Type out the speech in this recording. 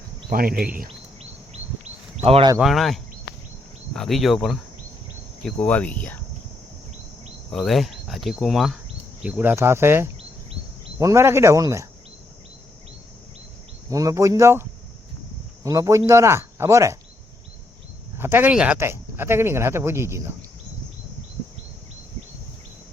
પાણી લઈ ગયું. અવળાય ભાણાય. આ બીજો પણ ચીકુ વાવી ગયા. હવે આ ચીકુમાં ચીકુડા થશે. ઉનમે રાખી દે, ઉનમે ઉનમે પૂછ દો, ઉનમે પૂછ દો ના. આ બોરે હાથે ગણી ગયા, હાથે હાથે ગણી ગયા, હાથે પૂજી જીનો.